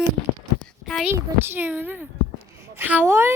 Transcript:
날이 며칠이냐면은 4월.